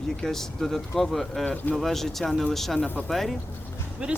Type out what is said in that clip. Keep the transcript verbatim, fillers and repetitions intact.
Якесь додаткове е, нове життя не лише на папері. We.